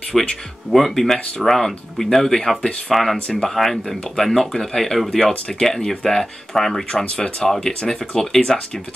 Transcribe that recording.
Ipswich won't be messed around. We know they have this financing behind them, but they're not going to pay over the odds to get any of their primary transfer targets. And if a club is asking for